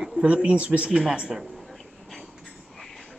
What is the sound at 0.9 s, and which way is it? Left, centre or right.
Speech, centre.